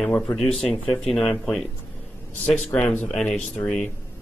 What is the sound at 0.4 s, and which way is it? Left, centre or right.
Speech, centre.